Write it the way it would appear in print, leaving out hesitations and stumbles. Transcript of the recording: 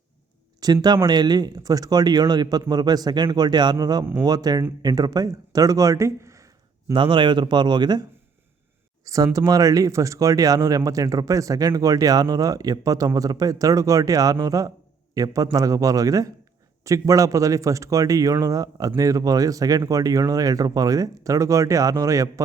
ಚಿಂತಾಮಣಿಯಲ್ಲಿ first quality 723 ರೂಪಾಯಿ, second quality 638 ರೂಪಾಯಿ, third quality 450 ರೂಪಾಯಿವರೆಗೂ ಹೋಗಿದೆ. ಸಂತಮಾರಳ್ಳಿ ಫಸ್ಟ್ ಕ್ವಾಲಿಟಿ 688 ರೂಪಾಯಿ, ಸೆಕೆಂಡ್ ಕ್ವಾಲಿಟಿ 679 ರೂಪಾಯಿ, ತರ್ಡ್ ಕ್ವಾಲಿಟಿ 674 ರೂಪಾಯಿವರೆಗೂ ಹೋಗಿದೆ. ಚಿಕ್ಕಬಳ್ಳಾಪುರದಲ್ಲಿ ಫಸ್ಟ್ ಕ್ವಾಲಿಟಿ 715 ರೂಪಾಯಿ ಆಗಿದೆ, ಸೆಕೆಂಡ್ ಕ್ವಾಲಿಟಿ 702 ರೂಪಾಯಿ ಆಗಿದೆ, ತರ್ಡ್ ಕ್ವಾಲಿಟಿ 670.